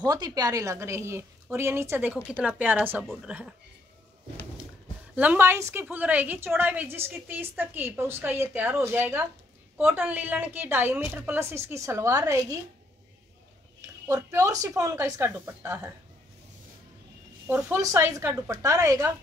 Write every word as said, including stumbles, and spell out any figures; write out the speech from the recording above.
बहुत ही प्यारे लग रहे हैं ये। और ये नीचे देखो कितना प्यारा सा बॉर्डर है। लंबाई इसकी फुल रहेगी, चौड़ाई में जिसकी तीस तक की उसका ये तैयार हो जाएगा। कॉटन लीलन की ढाई मीटर प्लस इसकी सलवार रहेगी और प्योर शिफॉन का इसका दुपट्टा है और फुल साइज का दुपट्टा रहेगा।